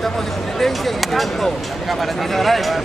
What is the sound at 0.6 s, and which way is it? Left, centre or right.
Speech, centre.